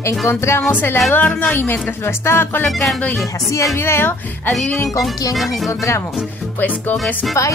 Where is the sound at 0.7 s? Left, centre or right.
Left.